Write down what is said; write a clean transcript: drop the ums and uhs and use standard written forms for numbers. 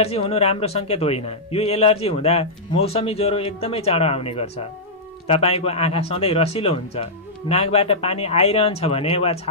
Allergy हुनु राम्रो संकेत होइन। यो एलर्जी हुँदा मौसमी ज्वरो एकदमै चाँडो आउने गर्छ। तपाईको आँखा सधैँ रसिलो हुन्छ। नाकबाट पानी आइरहन्छ भने वा।